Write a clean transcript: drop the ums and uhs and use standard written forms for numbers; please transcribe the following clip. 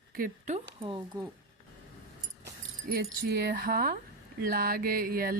ಕೆಟ್ಟು ಹೋಗು. HA ಹ, ಳಾಗೆ ಎಲ್.